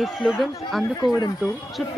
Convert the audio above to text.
Slogans అందుకోవడంతో చుట్టూ.